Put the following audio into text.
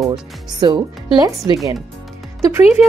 So let's begin. The previous